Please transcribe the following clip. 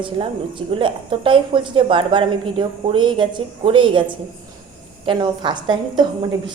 ছিলাম। লুচিগুলো এতটাই ফুলছে যে বারবার আমি ভিডিও করেই গেছি, করেই গেছি। কেন ফার্স্ট টাইম তো, মানে।